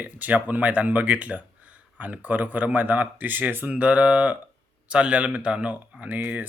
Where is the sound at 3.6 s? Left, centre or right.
Right.